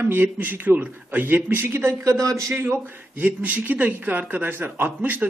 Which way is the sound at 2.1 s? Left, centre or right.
Right.